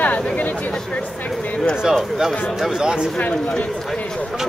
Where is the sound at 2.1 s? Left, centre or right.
Centre.